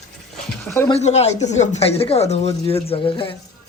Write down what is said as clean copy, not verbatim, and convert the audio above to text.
अरे म्हणजे तुला काय ऐकतच का पाहिजे का दोन दिवस जगा काय?